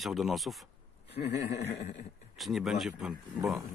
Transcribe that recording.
Pisał donosów? Czy nie będzie pan, bo...